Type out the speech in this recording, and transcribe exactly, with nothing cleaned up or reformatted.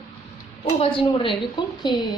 وغادي نوريه لكم كي.